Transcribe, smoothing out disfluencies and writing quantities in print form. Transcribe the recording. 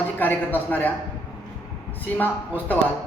कार्यकर्ता असणाऱ्या सीमा ओस्तवाल.